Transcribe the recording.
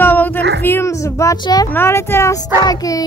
Ten film, zobaczę. No ale teraz tak,